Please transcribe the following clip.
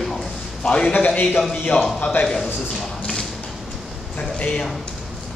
好了，法域那个 A 跟 B 哦，它代表的是什么含义？那个 A 啊。